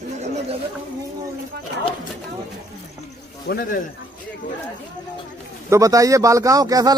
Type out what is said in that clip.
तो बताइए बालकाओं कैसा।